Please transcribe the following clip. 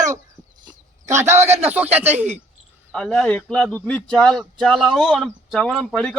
કાધા વગર નશો ક્યાં ચાહી? અલ્યા, એકલા દૂધની ચા લાવો અને ચાવણા પડી.